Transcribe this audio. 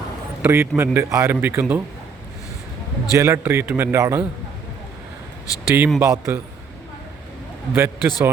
Treatment ആരംഭിക്കുന്നു. ജല ട്രീറ്റ്മെൻറ്റാണ്. Steam bath, wet.